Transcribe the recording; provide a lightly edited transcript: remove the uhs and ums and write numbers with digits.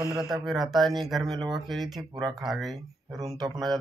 बंद रहता है, कोई रहता ही नहीं घर में, लोग अकेली थी, पूरा खा गई। रूम तो अपना।